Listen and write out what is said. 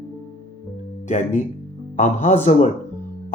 त्यांनी आम्हाजवळ.